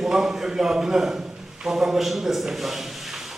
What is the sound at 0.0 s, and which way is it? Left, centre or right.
A man's voice, centre.